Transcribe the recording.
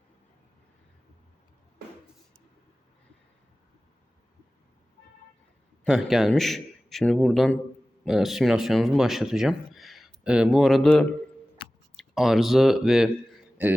Heh, gelmiş. Şimdi buradan simülasyonumuzu başlatacağım. Bu arada arıza ve